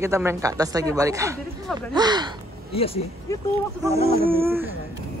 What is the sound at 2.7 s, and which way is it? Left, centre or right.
Speech, centre.